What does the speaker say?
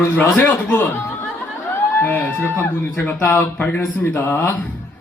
그런 줄 아세요, 두 분? 네, 주력한 분을 제가 딱 발견했습니다.